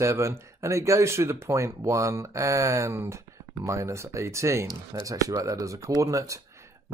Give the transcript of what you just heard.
7, and it goes through the point 1 and minus 18. Let's actually write that as a coordinate.